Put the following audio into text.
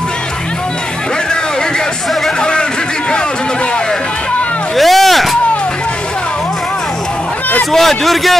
Right now, we've got 750 pounds in the bar. Yeah! That's one. Do it again.